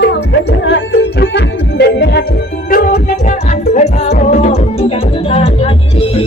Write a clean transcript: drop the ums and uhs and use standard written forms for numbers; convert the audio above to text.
เชิญดูกันเดินเดินดูนานๆค่อยเบา กัน.